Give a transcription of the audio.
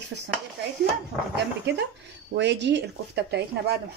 في الصينية بتاعتنا، نحطه في جنب كده. وادي الكفتة بتاعتنا بعد ما.